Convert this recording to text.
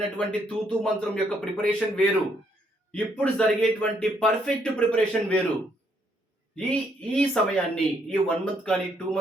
తూతూ మంత్రం యొక్క ప్రిపరేషన్ వేరు, ఇప్పుడు జరిగేటువంటి పర్ఫెక్ట్ ప్రిపరేషన్ వేరు. ఈ సమయాన్ని, ఈ 1 మంత్ కానీ 2